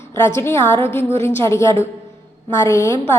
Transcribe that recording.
రజనీ ఆరోగ్యం గురించి అడిగాడు. మరేం.